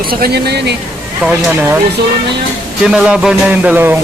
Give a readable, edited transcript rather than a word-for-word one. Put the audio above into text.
Sa kanya na yan eh. Sa kanya na yan. Solo na yan. Kinalaban niya yung dalawang.